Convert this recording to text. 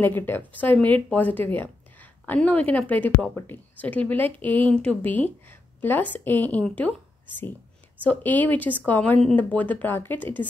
Negative. So I made it positive here. And now we can apply the property. So it will be like A into B plus A into C. So A, which is common in both the brackets, it is